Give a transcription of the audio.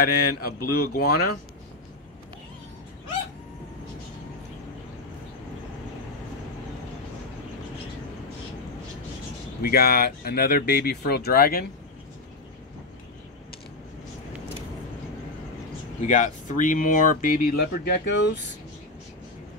In a blue iguana. We got another baby frilled dragon. We got three more baby leopard geckos.